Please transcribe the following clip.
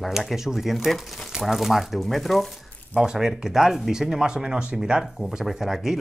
La verdad que es suficiente con algo más de un metro. Vamos a ver qué tal. Diseño más o menos similar, como puedes apreciar aquí.